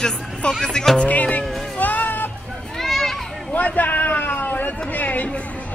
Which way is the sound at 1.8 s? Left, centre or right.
Left.